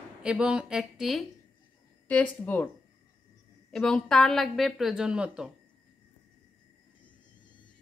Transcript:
এবং একটি test board এবং তার লাগবে প্রয়োজন মতো।